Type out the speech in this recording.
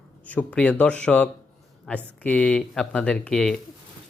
সুপ্রিয় দর্শক, আজকে আপনাদেরকে